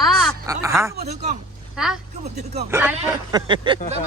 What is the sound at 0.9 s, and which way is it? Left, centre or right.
Speech, right.